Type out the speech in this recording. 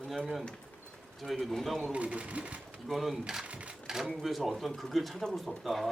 왜냐하면 제가 이게 농담으로 이거는 대한민국에서 어떤 극을 찾아볼 수 없다.